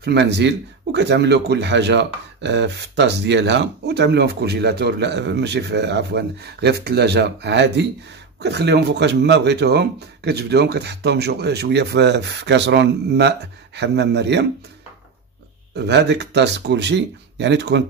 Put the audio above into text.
في المنزل، وكتعملوا كل حاجة في الطاس ديالها وتعملوهم في congélateur، لا ماشي في، عفوا، غير في الثلاجة عادي، وكتخليهم فوقاش ما بغيتوهم كتجبدوهم كتحطوهم شوية في كاسرون ماء حمام مريم بهذيك الطاس كلشي، يعني تكون.